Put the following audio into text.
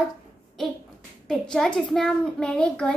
एक पिक्चर जिसमें मैंने गर्ल।